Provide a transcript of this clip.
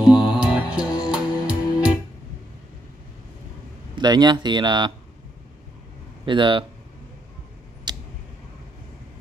Đấy nhá, thì là bây giờ.